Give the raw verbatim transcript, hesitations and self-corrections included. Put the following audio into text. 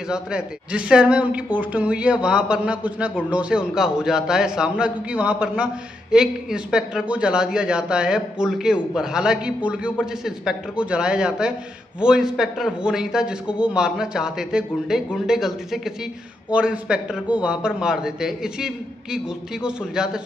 साथ रहते। जिस शहर में उनकी पोस्टिंग हुई है वहां पर ना कुछ ना गुंडों से उनका हो जाता है सामना, क्योंकि वहां पर ना एक इंस्पेक्टर को जला दिया जाता है पुल के ऊपर। हालांकि पुल के ऊपर जिस इंस्पेक्टर को जलाया जाता है वो इंस्पेक्टर वो नहीं था जिसको वो मारना चाहते थे गुंडे। गुंडे गलती से किसी और इंस्पेक्टर को वहां पर मार देते हैं। इसी की गुत्थी को सुलझाते।